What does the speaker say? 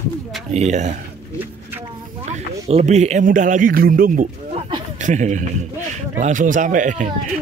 Iya. Lebih mudah lagi gelundung, Bu. Langsung sampai.